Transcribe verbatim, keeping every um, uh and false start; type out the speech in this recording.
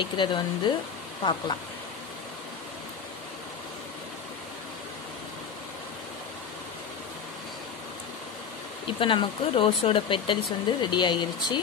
கிடைக்கிறது வந்து பார்க்கலாம். இப்போ நமக்கு ரோஸோட பெட்டல்ஸ் வந்து ரெடி ஆகிருச்சு.